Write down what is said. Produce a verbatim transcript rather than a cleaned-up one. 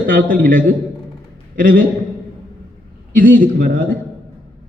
தாழ்த்தல் இலகு. எனவே இது இதுக்கு வராது.